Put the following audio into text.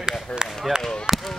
Got hurt on her toe.